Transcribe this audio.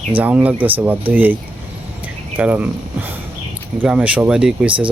যাওন লাগতেছে বাধ্য হইয়াই, কারণ গ্রামে সবারই কইছে।